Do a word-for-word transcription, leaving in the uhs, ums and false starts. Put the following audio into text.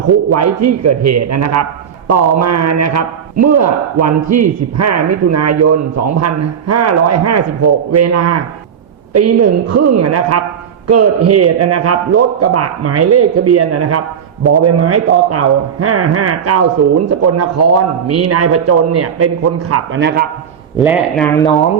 คุไว้ที่เกิดเหตุนะครับ ต่อมานะครับเมื่อวันที่ สิบห้า มิถุนายน สองพันห้าร้อยห้าสิบหก เวลา ตีหนึ่งครึ่งนะครับ เกิดเหตุนะครับรถกระบะหมายเลขทะเบียนนะครับบอใบไม้ต่อเต่า ห้าห้าเก้าศูนย์ สกลนคร มีนายผจญเนี่ยเป็นคนขับนะครับ และนางน้อม